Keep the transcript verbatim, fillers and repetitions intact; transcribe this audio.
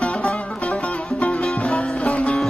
(no speech)